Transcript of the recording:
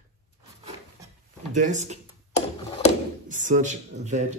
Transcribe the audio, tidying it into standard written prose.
desk such that